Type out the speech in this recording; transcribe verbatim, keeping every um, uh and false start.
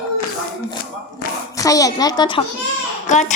ใครอยากได้ก็ทัก ก็